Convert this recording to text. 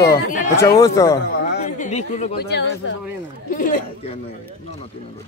Mucho gusto. Disculpe, ¿cuántos años tiene su sobrina? No tiene.